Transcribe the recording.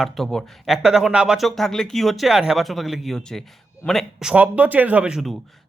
স্বার্থপর। একটা দেখো নাবাচক থাকলে কি হচ্ছে আর হ্যাবাচক থাকলে কি হচ্ছে, মানে শব্দ চেঞ্জ হবে শুধু।